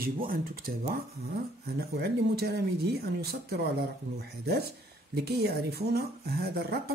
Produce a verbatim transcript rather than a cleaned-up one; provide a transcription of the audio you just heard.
يجب أن تكتب. أنا أعلم تلاميذي أن يسطروا على رقم الوحدات لكي يعرفون هذا الرقم.